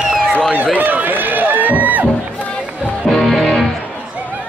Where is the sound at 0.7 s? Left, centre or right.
Right.